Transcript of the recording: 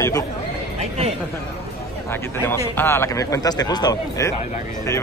YouTube. Aquí tenemos... Ah, la que me comentaste justo, ¿eh? Sí.